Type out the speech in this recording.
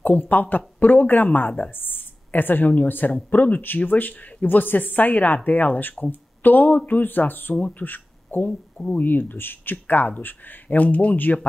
Com pauta programada. Essas reuniões serão produtivas e você sairá delas com todos os assuntos concluídos, ticados. É um bom dia para